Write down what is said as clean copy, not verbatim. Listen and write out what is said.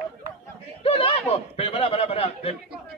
Yo la amo. Pero pará, pará, pará.